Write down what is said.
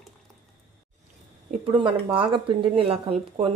ఇప్పుడు మనం బాగా పిండిని ఇలా కలుపుకొని.